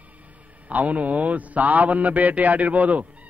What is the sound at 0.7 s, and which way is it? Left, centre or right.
A man's voice, right.